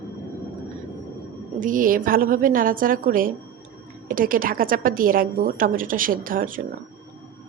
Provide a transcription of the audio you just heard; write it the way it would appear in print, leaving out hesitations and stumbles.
দিয়ে ভালোভাবে নাড়াচাড়া করে এটাকে ঢাকা চাপা দিয়ে রাখবো টমেটোটা সেদ্ধ হওয়ার জন্য।